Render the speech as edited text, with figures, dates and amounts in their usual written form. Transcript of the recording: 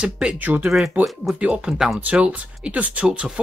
It's a bit juddery, but with the up and down tilt, it does tilt to